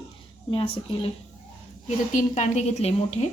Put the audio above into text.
मी असं केलं. इथं 3 कांदे घेतले मोठे.